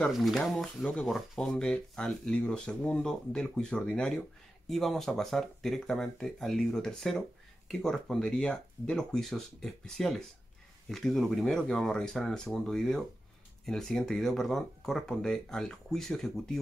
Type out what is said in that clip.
Terminamos lo que corresponde al libro segundo del juicio ordinario y vamos a pasar directamente al libro tercero, que correspondería de los juicios especiales. El título primero que vamos a revisar en el segundo video, en el siguiente video, perdón, corresponde al juicio ejecutivo.